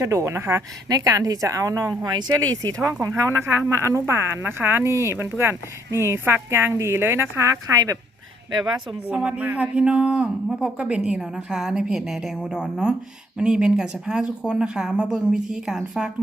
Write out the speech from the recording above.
ชะโดนะคะ ในการที่จะเอาน้องหอยเชอรี่สีทองของเฮานะคะ มาอนุบาลนะคะ นี่เพื่อนๆนี่ฟักอย่างดีเลยนะคะไข่แบบว่าสมบูรณ์ สวัสดีค่ะพี่น้องมาพบกับเบนอีกแล้วนะคะ ในเพจแหนแดงอุดรเนาะวันนี้เบนกับจะพาทุกคนนะคะ มาเบิ่งวิธีการฟัก